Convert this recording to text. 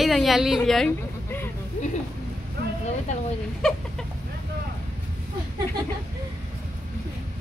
Ay, doña Lilian.